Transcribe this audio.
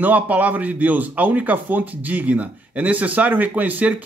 Não a palavra de Deus, a única fonte digna. É necessário reconhecer que